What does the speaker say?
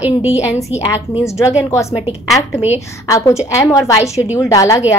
In DNC Act means Drug and Cosmetic Act में आपको जो M और Y schedule डाला गया।